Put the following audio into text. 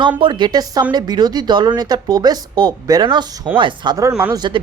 নম্বর গেটের সামনে বিরোধী দলনেতার প্রবেশ ও বেরোনোর সময় সাধারণ মানুষ যাতে